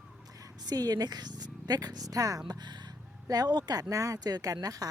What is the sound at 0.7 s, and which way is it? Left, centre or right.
Speech, right.